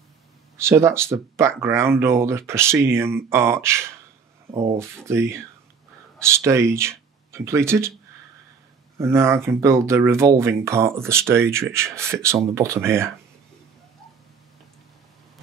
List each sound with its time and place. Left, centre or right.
0.6 s speech: centre
4.5 s speech: right
4.7 s speech: centre
8.9 s speech: centre